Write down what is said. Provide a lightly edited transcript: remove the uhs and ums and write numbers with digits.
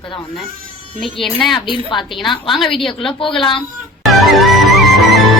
தான் வந்தேன். இன்னைக்கு என்ன அப்படின்னு பார்த்தீங்கன்னா, வாங்க வீடியோக்குள்ளே போகலாம்.